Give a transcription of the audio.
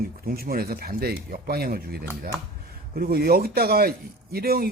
동심원에서 반대 역방향을 주게 됩니다. 그리고 여기다가 일회용.